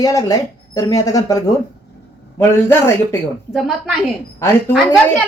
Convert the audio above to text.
या लागलाय, तर मी आता गणपाला घेऊन मळवलीला जाणार आहे गिफ्ट घेऊन. जमत नाही. आणि तू आणि जर गेला.